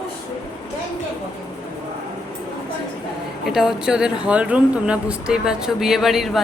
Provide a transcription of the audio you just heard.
এটা হচ্ছে ওদের হল রুম, তোমরা বুঝতেই পারছো বিয়ে বাড়ির।